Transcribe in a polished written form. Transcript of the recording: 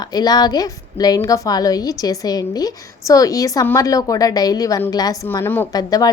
ఇలాగే బ్లైండ్గా ఫాలో అయ్యి చేసేయండి. సో ఈ సమ్మర్లో కూడా డైలీ 1 గ్లాస్ మనము పెద్దవాళ్ళు.